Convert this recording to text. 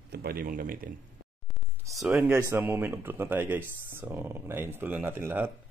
Ito pwede mong gamitin. So ayan guys, sa moment of truth na tayo guys. So na-install na natin lahat.